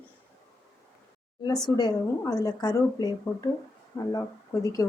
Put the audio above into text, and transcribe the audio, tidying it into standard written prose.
நல்லா சூடேறவும் அதில் கருவேப்பிலையை போட்டு நல்லா கொதிக்க.